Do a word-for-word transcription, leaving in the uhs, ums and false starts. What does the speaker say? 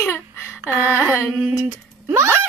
And Marshall!